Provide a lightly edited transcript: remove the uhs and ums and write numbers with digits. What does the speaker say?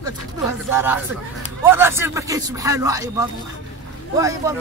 كتخدموا هزا راسك، والراجل ما كاينش بحالو عباد الله وعباد.